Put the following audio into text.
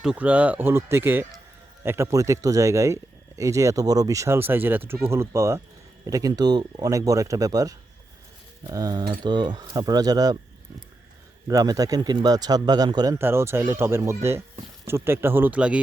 টুকরা হলুদ থেকে একটা পরিত্যক্ত জায়গায় এই যে এত বড় বিশাল সাইজের এতটুকু হলুদ পাওয়া, এটা কিন্তু অনেক বড় একটা ব্যাপার। তো আপনারা যারা গ্রামে থাকেন কিংবা ছাদ বাগান করেন, তারাও চাইলে টবের মধ্যে ছোট্ট একটা হলুদ লাগিয়ে।